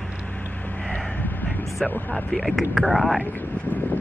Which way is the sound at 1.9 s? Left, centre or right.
Left.